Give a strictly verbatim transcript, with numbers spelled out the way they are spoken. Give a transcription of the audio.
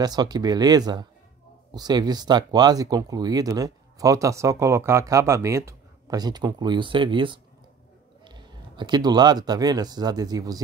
Olha só que beleza. O serviço está quase concluído, né? Falta só colocar acabamento pra gente concluir o serviço. Aqui do lado, tá vendo esses adesivos?